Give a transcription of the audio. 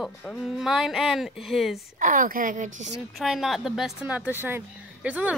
Mine and his. Oh, okay, I just I'm trying not the best to not to shine. There's another.